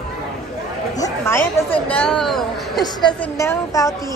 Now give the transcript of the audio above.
Look, Maya doesn't know. She doesn't know about the